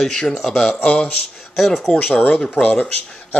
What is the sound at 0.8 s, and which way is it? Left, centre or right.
Speech, left.